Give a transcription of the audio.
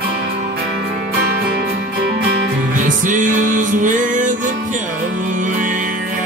This is where the cowboy.